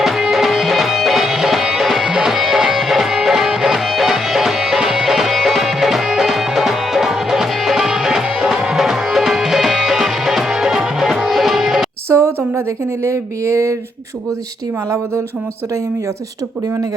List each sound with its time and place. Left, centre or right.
0.0 s music: centre
12.0 s a sound: right
12.5 s speech: right
14.8 s speech: right